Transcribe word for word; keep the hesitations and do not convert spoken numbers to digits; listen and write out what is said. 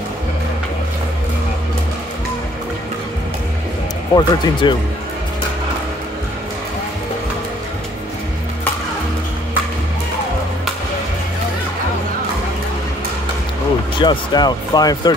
four thirteen two. Oh, just out. five thirteen.